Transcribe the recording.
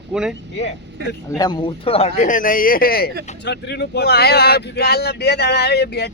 કોને? અલ્યા, હું તો અડે નહીં એ. છત્રીનું હું આયો કાલના 2 દાડા આવ્યો, એ બે.